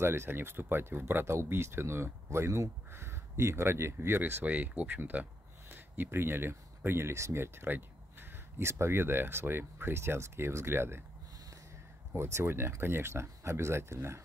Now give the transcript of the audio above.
Отказались они вступать в братоубийственную войну и ради веры своей, в общем-то, и приняли смерть ради, исповедая свои христианские взгляды. Вот сегодня, конечно, обязательно.